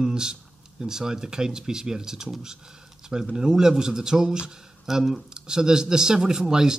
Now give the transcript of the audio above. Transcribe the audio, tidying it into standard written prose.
Inside the Cadence PCB Editor tools. It's available in all levels of the tools. So there's several different ways.